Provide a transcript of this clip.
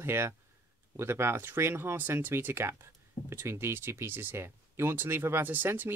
Here with about a 3.5 centimeter gap between these two pieces here. You want to leave about a centimeter.